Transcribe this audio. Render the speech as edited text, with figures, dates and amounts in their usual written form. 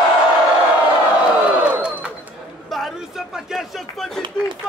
Barulho só pra quem achou que foi Bitufa!